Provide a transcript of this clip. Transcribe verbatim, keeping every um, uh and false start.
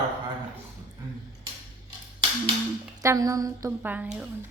จ้ำนมต้มปลาให้ลูก